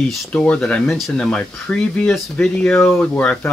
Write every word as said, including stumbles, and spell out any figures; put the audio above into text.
The store that I mentioned in my previous video where I found